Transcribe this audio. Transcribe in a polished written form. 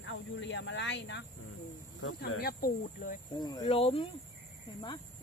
เอายูเรียมาไล่นะ โอ้โหทางเนี้ยปูดเลย พุ่งเลย ล้ม เห็นไหม